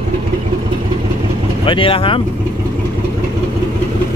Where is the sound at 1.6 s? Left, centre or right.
Left.